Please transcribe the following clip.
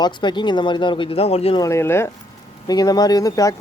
Box packing இந்த மாதிரி தான் இருக்கும். இதுதான் ஒரிஜினல் வளையல். நீங்கள் இந்த மாதிரி வந்து பேக்.